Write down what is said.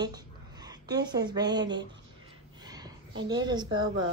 This is Bandit. And this is Bobo.